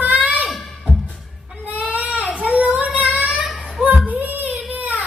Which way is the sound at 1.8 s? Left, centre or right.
Right.